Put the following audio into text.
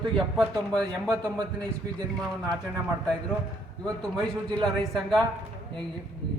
79, 89ನೇ ಇಸ್ವಿ ಜನ್ಮವನ್ನು ಆಚರಣೆ ಮಾಡ್ತಾಯಿದ್ರು. ಇವತ್ತು ಮೈಸೂರು ಜಿಲ್ಲಾ ರೈತ ಸಂಘ.